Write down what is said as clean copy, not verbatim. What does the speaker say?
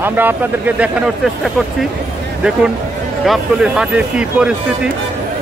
আমরা আপনাদেরকে দেখানোর চেষ্টা করছি। দেখুন গাবতলীর হাটের কি পরিস্থিতি।